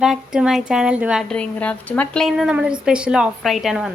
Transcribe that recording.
Back to my channel Dua Dream Craft. മക്കളെ, ഇന്ന് നമ്മളൊരു സ്പെഷ്യൽ ഓഫറായിട്ടാണ് വന്നത്.